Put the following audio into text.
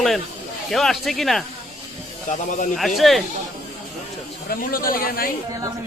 বলেন, কেউ আসছে কিনা? আসছে। মূল্য তালিকায় নাই।